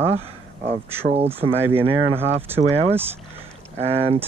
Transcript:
I've trawled for maybe an hour and a half, 2 hours, and